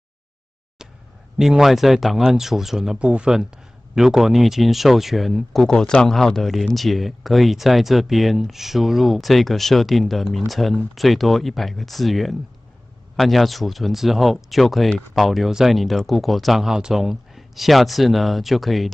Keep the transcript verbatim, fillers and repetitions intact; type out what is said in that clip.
另外，在档案储存的部分，如果你已经授权 Google 账号的连结，可以在这边输入这个设定的名称，最多一百个字元。按下储存之后，就可以保留在你的 Google 账号中。下次呢，就可以。